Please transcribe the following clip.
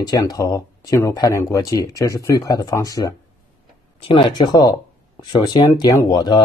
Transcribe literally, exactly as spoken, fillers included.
箭头进入派链国际，这是最快的方式。进来之后，首先点我的。